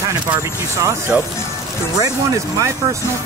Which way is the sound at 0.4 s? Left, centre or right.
Right.